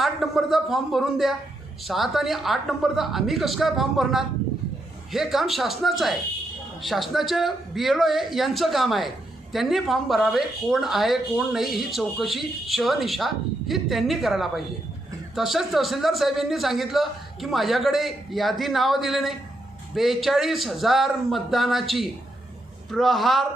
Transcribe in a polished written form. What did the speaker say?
8 नंबरचा फॉर्म भरून द्या. 7 आणि 8 नंबरचा आम्ही कसं काय फॉर्म भरणार? हे काम शासनाचं आहे. शासनाचे BLO यांचं काम आहे. त्यांनी फॉर्म भरावे. कोण आहे कोण नाही ही चौकशी शहनिशा ही त्यांनी करायला पाहिजे. तसंच तहसीलदार साहेबांनी सांगितलं की माझ्याकडे यादी नावं दिले नाही. 42,000 मतदानाची प्रहार.